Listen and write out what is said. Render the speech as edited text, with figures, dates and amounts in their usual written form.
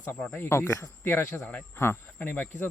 Plot आहे, एकरी 1300 झाड आहेत. आणि बाकीचा.